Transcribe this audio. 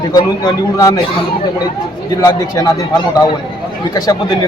ठिकाणून निवडून आणायचं म्हणजे तुमच्यापुढे जिल्हा अध्यक्ष या नात्याने फार मोठं आव्हान आहे. तुम्ही कशा पद्धतीने?